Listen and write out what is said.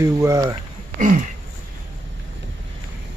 To